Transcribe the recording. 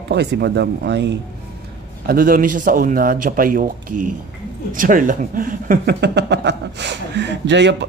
Pa kay si Madam ay ano daw ni siya sa una, Japayoki. Char lang.